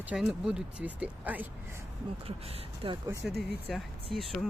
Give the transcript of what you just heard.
Звичайно, будуть цвісти. Ай, мокро. Так, ось дивіться, ці, що в